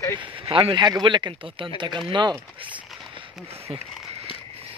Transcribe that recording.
عامل حاجة بقول لك انت قناص.